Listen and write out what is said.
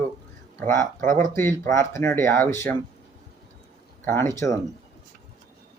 പ്രവൃത്തിയിൽ പ്രാർത്ഥനയുടെ ആവശ്യം കാണിച്ചു തന്നു.